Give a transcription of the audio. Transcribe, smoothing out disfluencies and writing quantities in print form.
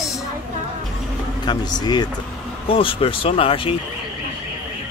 Camiseta com os personagens.